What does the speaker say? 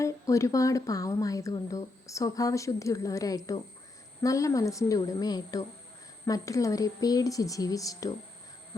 ഒരുപാട് പാവമായതുകൊണ്ടോ സ്വഭാവശുദ്ധിയുള്ളവരായിട്ടോ നല്ല മനസ്സിന്റെ ഉടമയായിട്ടോ മറ്റുള്ളവരെ പേടിച്ച് ജീവിച്ചിട്ടോ.